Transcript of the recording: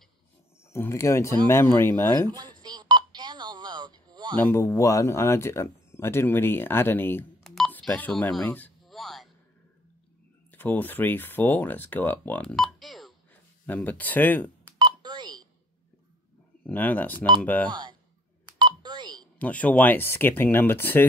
If we go into memory mode, number 1, and I didn't really add any special memories. 4, 3, 4. Let's go up 1. Number 2. No, that's number. 1, 3. Not sure why it's skipping number 2.